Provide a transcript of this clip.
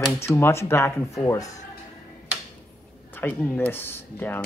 Having too much back and forth. Tighten this down.